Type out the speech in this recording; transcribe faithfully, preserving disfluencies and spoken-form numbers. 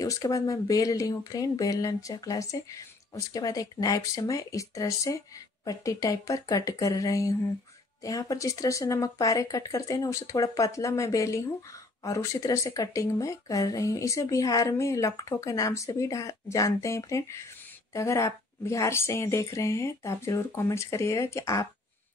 उसके बाद मैं बेल ली हूँ फ्रेंड, बेलन चकला से। उसके बाद एक नाइफ से मैं इस तरह से पट्टी टाइप पर कट कर रही हूँ। तो यहाँ पर जिस तरह से नमक पारे कट करते हैं ना, उसे थोड़ा पतला मैं बेली हूँ और उसी तरह से कटिंग मैं कर रही हूँ। इसे बिहार में लखठों के नाम से भी जानते हैं फ्रेंड। तो अगर आप बिहार से देख रहे हैं तो आप ज़रूर कमेंट्स करिएगा कि आप।